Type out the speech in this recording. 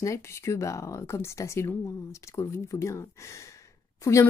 Puisque bah, comme c'est assez long, hein, speed coloring, il faut bien.